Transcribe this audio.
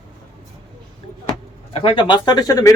এখন একটা মাস্টার্ডের সাথে।